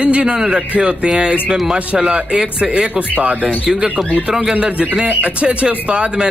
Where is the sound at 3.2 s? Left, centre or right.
Right.